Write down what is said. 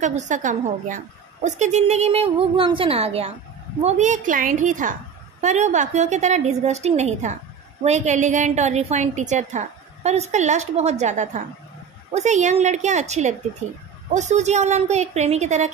का गुस्सा कम हो गया। उसके ज़िंदगी में वू गुआंगचन आ गया। वो भी एक क्लाइंट ही था, पर वो बाकियों की तरह डिस्गस्टिंग नहीं था। वो एक एलिगेंट और रिफाइंड टीचर था, पर उसका लस्ट बहुत ज़्यादा था। उसे यंग लड़कियां अच्छी लगती थी। वो सूजी औलान को एक प्रेमी की तरह।